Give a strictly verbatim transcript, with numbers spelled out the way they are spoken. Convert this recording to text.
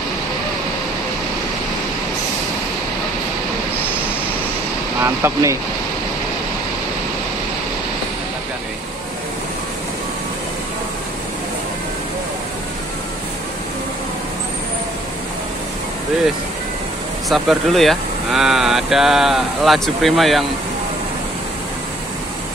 Mantap nih. Wis, sabar dulu ya. Nah, ada laju prima yang.